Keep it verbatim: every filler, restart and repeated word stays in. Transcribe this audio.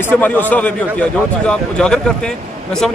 इससे हमारी हौसला भी होती है। जो चीज़ आप उजागर करते हैं, मैं समझ।